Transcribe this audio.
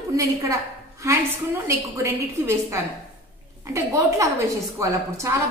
ఇప్పుడు నేను ఇక్కడ హ్యాండ్స్కును నెక్కు రెండింటికి వేస్తాను. అంటే గోట్లాగా వేసేసుకోవాలి, అప్పుడు చాలా.